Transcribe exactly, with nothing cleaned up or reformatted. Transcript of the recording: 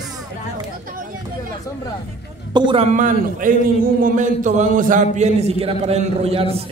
Pura mano. En ningún momento van a usar pie ni siquiera para enrollarse.